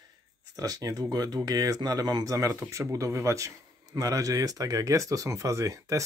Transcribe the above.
Strasznie długie jest, no ale mam zamiar to przebudowywać. Na razie jest tak jak jest, to są fazy testowe.